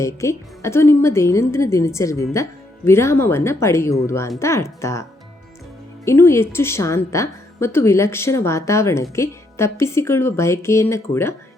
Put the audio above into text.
ಬಯಕೆ ಅಥವಾ ನಿಮ್ಮ ದೈನಂದಿನ ದಿನಚರಿಯಿಂದ ವಿರಾಮವನ್ನು ಪಡೆಯುವುದು ಅಂತ ಅರ್ಥ. ಇನ್ನು ಹೆಚ್ಚು ಶಾಂತ ಮತ್ತು ವಿಲಕ್ಷಣ ವಾತಾವರಣಕ್ಕೆ ತಪ್ಪಿಸಿಕೊಳ್ಳುವ ಬಯಕೆಯನ್ನು ಕೂಡ.